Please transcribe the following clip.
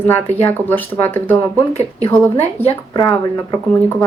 Знати, як облаштувати вдома бункер, і головне, як правильно прокомунікувати.